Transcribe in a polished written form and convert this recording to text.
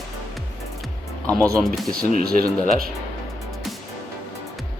Amazon bitkisinin üzerindeler.